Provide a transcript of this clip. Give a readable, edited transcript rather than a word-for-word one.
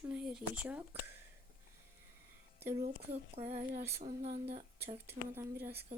Yarayacak. De Roblox koyarlarsa ondan da çaktırmadan biraz.